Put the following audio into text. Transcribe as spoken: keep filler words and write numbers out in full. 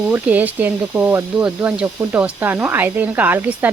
ఊరికి వేస్ట్ ఎందుకు, వద్దు వద్దు అని చెప్పుకుంటూ వస్తాను. అయితే కనుక ఆలకిస్తారు.